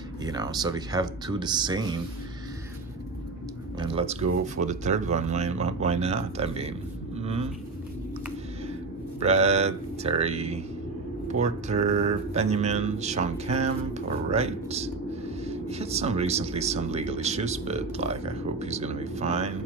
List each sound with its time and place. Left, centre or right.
0.2 s speech: centre
3.8 s speech: centre
7.2 s a sound: centre
9.2 s speech: centre